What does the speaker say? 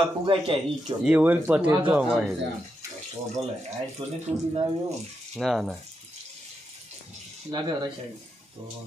ફુગાઈ ક્યાં ઈ કયો. એ ઓઇલ પર જો માહે. તો ભલે આ તો નહીં તૂટીને આવ્યો. ના ના. લાગે રશાઈ. તો.